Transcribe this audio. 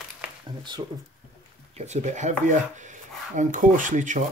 And it sort of gets a bit heavier, and coarsely chopped.